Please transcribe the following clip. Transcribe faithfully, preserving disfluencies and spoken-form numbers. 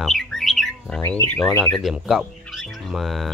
Đấy, đó là cái điểm cộng mà.